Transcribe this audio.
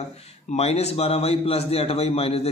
Minus 12y plus دے 8y minus دے۔